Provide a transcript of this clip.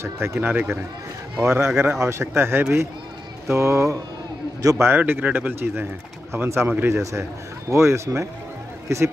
आवश्यकता है, किनारे करें। और अगर आवश्यकता है भी तो जो बायोडिग्रेडेबल चीज़ें हैं, हवन सामग्री जैसे है, वो इसमें किसी।